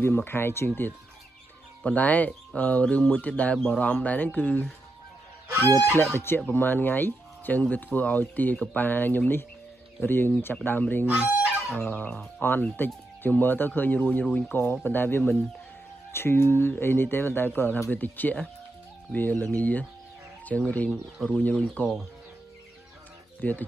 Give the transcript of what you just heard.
វាមួយខែជាងទៀត។ ប៉ុន្តែរឿងមួយទៀតដែលបារម្ភដែរហ្នឹង គឺវាធ្លាក់ត្រជាក់ប្រហែលថ្ងៃ អញ្ចឹងវាធ្វើឲ្យទាកប៉ាខ្ញុំនេះរៀងចាប់ដើមរៀងអន់បន្តិច។ យើងមើលទៅឃើញរួញរួញក ប៉ុន្តែវាមិនឈឺអីនេះទេ ប៉ុន្តែគាត់ថាវាត្រជាក់ វាល្ងា អញ្ចឹងរៀងរួញរួញកវា។